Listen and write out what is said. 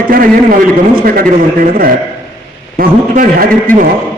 ವಿಚಾರ ಏನು ನಾವಿಲ್ಲಿ ಗಮನಿಸಬೇಕಾಗಿರೋದು ಅಂತ ಹೇಳಿದ್ರೆ, ನಾವು ಹುಟ್ಟಿದಾಗ ಹೇಗಿರ್ತೀವೋ.